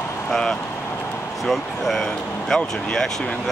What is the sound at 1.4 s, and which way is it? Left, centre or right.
Speech, centre.